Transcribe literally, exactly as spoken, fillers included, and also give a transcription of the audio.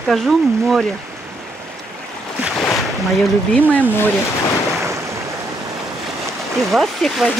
Покажу море. Мое любимое море. И вас всех возьму.